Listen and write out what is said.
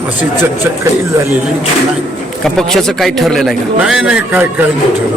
अशी चर्चा काही झालेली नाही. का पक्षाचं काही ठरलेलं आहे का? नाही, काय काय नाही ठरलं.